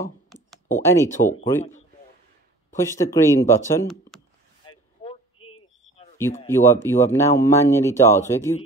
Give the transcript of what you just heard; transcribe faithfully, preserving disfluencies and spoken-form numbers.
or any talk group, push the green button. You, you have you have now manually dialed. So if you